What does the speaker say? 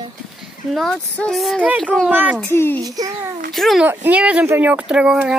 No co z tego, Mati? Trudno, nie wiedzą pewnie, o którego.